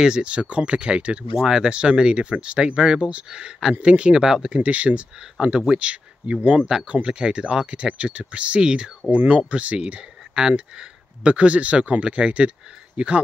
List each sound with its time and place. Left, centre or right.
0.0 s speech: right
1.4 s speech: centre
4.2 s speech: centre
4.6 s speech: right
9.1 s speech: right
9.5 s speech: right